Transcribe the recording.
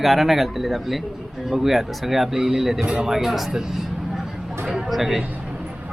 गाराणा घालतले आपले. बघूया आता, सगळे आपले इलेले ते बघा, मागे दिसतात सगळे.